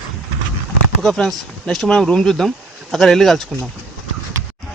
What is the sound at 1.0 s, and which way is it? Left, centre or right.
A man's voice, centre.